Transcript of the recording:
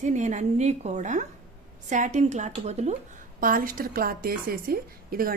నేను అన్నీ కూడా సాటిన్ క్లాత్ బదులు పాలిస్టర్ క్లాత్ వేసేసి ఇదిగోండి.